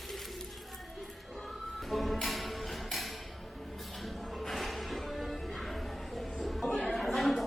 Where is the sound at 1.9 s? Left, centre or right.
Centre.